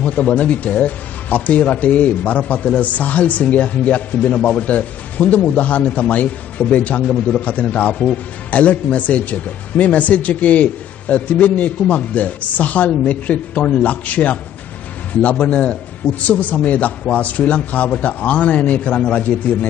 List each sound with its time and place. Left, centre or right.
0.0 s a man's voice: left